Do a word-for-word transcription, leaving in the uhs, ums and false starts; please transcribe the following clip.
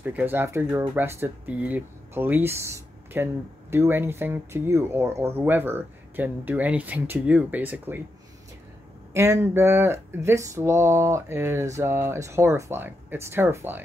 Because after you're arrested, the police can do anything to you, or, or whoever can do anything to you, basically. And uh, this law is uh, is horrifying. It's terrifying.